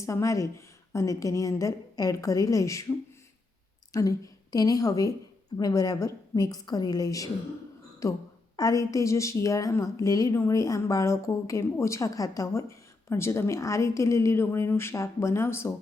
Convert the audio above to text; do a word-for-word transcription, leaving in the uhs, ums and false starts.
સમારી અને તેની અંદર એડ કરી લઈશું અને તેને હવે આપણે બરાબર મિક્સ કરી લઈશું. તો આ રીતે જો શિયાળામાં લીલી ડુંગળી આમ બાળકો કે ઓછા ખાતા હોય, પણ જો તમે આ રીતે લીલી ડુંગળીનું શાક બનાવશો.